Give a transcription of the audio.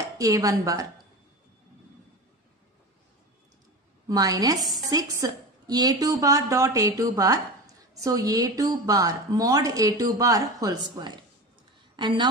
A1 bar minus 6 A2 bar dot A2 bar. So A2 bar mod A2 bar whole square. And now